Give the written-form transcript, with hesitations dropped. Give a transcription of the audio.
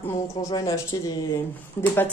Mon conjoint il a acheté des pâtés.